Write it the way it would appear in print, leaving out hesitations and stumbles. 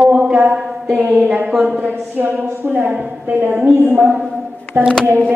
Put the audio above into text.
Boca, de la contracción muscular de la misma, también.